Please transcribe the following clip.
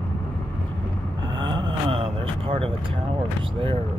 Ah, there's part of the towers there.